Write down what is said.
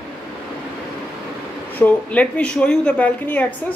So let me show you the balcony access.